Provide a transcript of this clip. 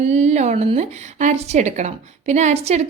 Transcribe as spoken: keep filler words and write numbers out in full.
നല്ലോണമെന്ന് അരച്ചെടുക്കണം. പിന്നെ അരച്ചെടുക്ക.